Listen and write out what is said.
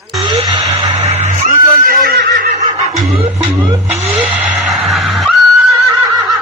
Sujan sound.